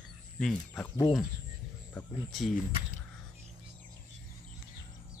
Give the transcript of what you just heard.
นี่ผักบุ้ง ผักบุ้งจีน